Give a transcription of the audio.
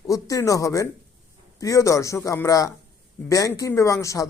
উত্তীর্ণ হবেন। প্রিয় দর্শক, আমরা ব্যাংকিং এবং